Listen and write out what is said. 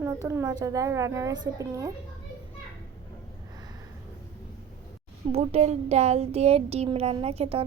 নতুন মজাদার রান্নার রেসিপি নিয়ে। বুটের ডাল দিয়ে ডিম রান্না খেতে।